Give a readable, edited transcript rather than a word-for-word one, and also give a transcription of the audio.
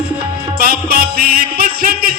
Baba Deep Singh.